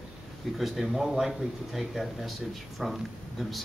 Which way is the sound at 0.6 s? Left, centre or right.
Centre.